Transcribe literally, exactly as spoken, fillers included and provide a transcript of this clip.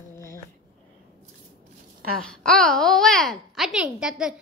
Uh, oh, well, I think that the.